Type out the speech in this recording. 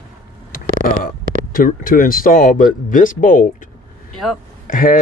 To install, but this bolt